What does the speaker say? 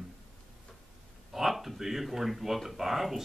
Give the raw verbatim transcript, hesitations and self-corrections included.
Ought to be, according to what the Bible